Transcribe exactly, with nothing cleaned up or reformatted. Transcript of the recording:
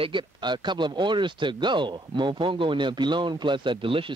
Get a couple of orders to go. Mofongo en el Pilón plus that delicious.